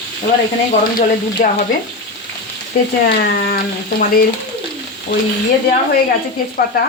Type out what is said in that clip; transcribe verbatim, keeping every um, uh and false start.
এবার এখানে গরম জলে দুধ দেওয়া হবে। তেজ তোমাদের ওই ইয়ে দেওয়া হয়ে গেছে তেজপাতা।